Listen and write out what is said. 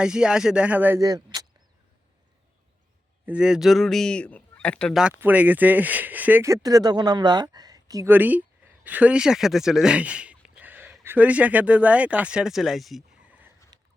আসে দেখা যায় যে যে জরুরি একটা ডাক পড়ে গেছে, সেক্ষেত্রে তখন আমরা কী করি, সরিষা খেতে চলে যাই। সরিষা খেতে যাই, কাজ সেরে চলে আসি।